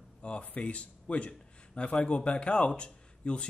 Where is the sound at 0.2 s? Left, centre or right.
Left.